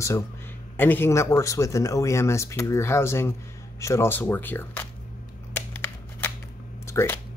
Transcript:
So anything that works with an OEM SP rear housing should also work here. It's great.